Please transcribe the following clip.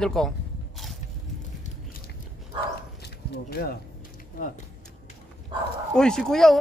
Idol ko. Uy, si Kuya, oh.